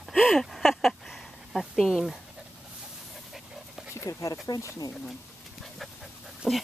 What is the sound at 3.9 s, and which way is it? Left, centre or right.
Speech, left.